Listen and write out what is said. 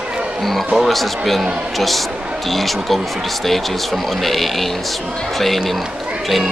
My progress has been just the usual, going through the stages from under 18s, playing in